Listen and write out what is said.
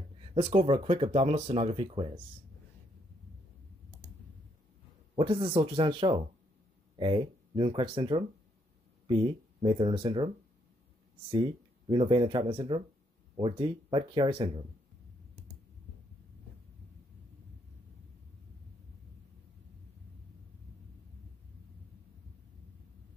Let's go over a quick abdominal sonography quiz. What does this ultrasound show? A. Noonan-Crutch syndrome. B. May-Thurner syndrome. C. Renal vein entrapment syndrome. Or D. Budd-Chiari syndrome.